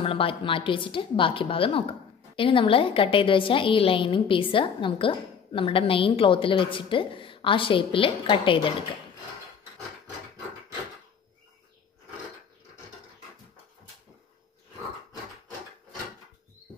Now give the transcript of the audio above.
നമ്മൾ മാറ്റി വെച്ചിട്ട് ബാക്കി ഭാഗം നോക്കാം. ഇനി നമ്മൾ കട്ട് ചെയ്ത് വെച്ച ഈ ലൈനിങ് പീസ് നമുക്ക് നമ്മുടെ മെയിൻ ക്ലോത്തിൽ വെച്ചിട്ട് ആ ഷേപ്പിൽ കട്ട് ചെയ്തെടുക്കാം.